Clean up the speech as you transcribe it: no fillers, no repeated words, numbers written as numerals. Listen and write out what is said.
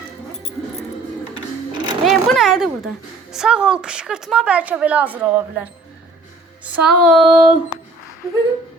Bu nədir burada? Sağ ol, qışqırtma bəlkə belə hazır ola bilər. Sağ ol.